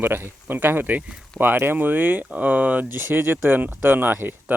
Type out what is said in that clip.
आहे. पण काय होते, वाऱ्यामुळे हे जे तण आहे.